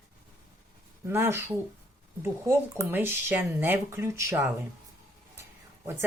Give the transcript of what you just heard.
Нашу духовку ми ще не включали. Оце.